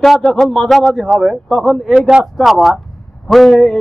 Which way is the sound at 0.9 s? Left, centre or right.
Centre.